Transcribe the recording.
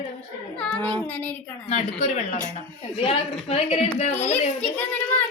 ഇങ്ങനെ ഇരിക്കണേ. നടുക്കൊരു വെള്ളം വേണം. ലിപ്സ്റ്റിക് അങ്ങനെ.